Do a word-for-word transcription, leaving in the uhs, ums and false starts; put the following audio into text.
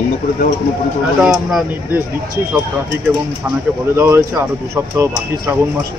বন্ধ করে দেওয়ার কোনো পরিকল্পনা? এটা আমরা নির্দেশ দিচ্ছি, সব ট্রাফিক এবং থানাকে বলে দেওয়া হয়েছে। আরও দু সপ্তাহ বাকি শ্রাবণ মাসে।